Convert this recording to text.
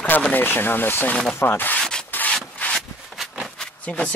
Combination on this thing in the front. So you can see.